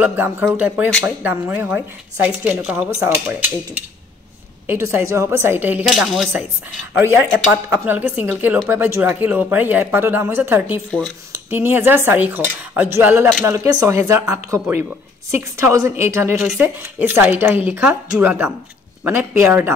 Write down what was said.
অলপ গামখাৰু টাইপৰে হয়, ডাঙৰে হয়। চাইজটো এনেকুৱা হ'ব, চাব পাৰে। এইটো চাইজৰ হ'ব, চাৰিটা শিলিখা, ডাঙৰ চাইজ। আৰু ইয়াৰ এপাত আপোনালোকে ছিংগলকৈ ল'ব পাৰে বা যোৰাকৈ ল'ব পাৰে। ইয়াৰ এপাতৰ দাম হৈছে 34, 3400। আৰু যোৰা ল'লে আপোনালোকে 6800 পৰিব। 6800 হৈছে এই চাৰিটা শিলিখা যোৰা দাম, মানে পেয়াৰ দাম।